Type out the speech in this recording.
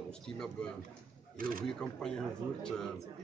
Ons team hebben een heel goede campagne gevoerd.